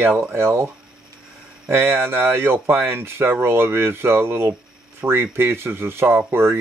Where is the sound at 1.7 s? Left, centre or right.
Right.